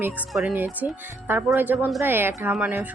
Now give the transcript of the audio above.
Mix করে নিয়েছি। তারপর ওই যে বন্ধুরা এটা মানে।